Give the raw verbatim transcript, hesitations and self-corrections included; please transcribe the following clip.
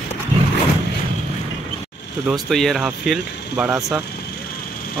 तो दोस्तों ये रहा फील्ड बड़ा सा।